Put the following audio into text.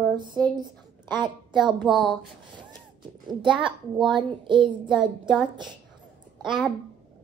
Persons at the ball. That one is the Dutch.